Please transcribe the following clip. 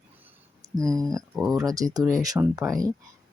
ওরা যেহেতু রেশন পায়।